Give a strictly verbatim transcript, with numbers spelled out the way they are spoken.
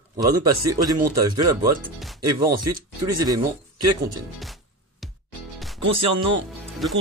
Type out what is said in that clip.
On va donc passer au démontage de la boîte et voir ensuite tous les éléments qui la contiennent. Concernant le